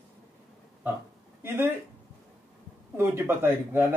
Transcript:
ഇത് 110 ആയിരിക്കും. കാരണം